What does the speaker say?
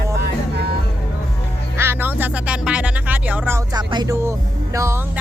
น้องจะ standby แล้วนะคะ เดี๋ยวเราจะไปดูน้อง